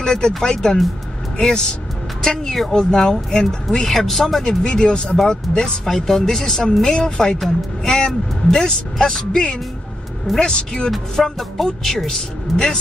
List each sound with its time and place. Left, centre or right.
0.0 s speech: centre
3.8 s speech: centre
4.6 s speech: left; by 6.8 s centre
6.8 s speech: left
11.3 s speech: centre